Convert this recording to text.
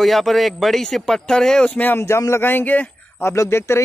तो यहाँ पर एक बड़ी सी पत्थर है, उसमें हम जंप लगाएंगे। आप लोग देखते रहिए।